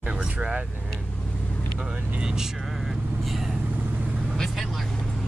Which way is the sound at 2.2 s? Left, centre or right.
Centre.